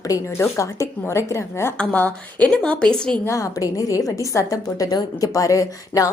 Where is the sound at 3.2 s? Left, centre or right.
Left.